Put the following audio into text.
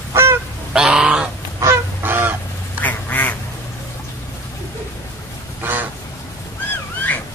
(no speech)